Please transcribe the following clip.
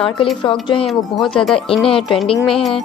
Anarkali frock जो है वो बहुत ज़्यादा इन है, ट्रेंडिंग में है।